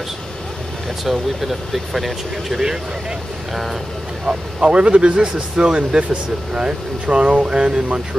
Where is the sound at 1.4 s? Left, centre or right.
Centre.